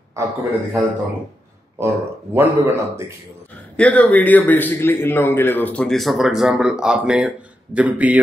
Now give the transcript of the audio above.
आपको मैंने दिखा देता हूँ और one by one आप देखिएगा। ये जो video basically in लोगों के लिए दोस्तों, जैसा फॉर एग्जांपल आपने जब